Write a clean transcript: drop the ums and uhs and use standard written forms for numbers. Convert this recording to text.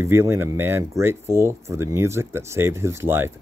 Revealing a man grateful for the music that saved his life.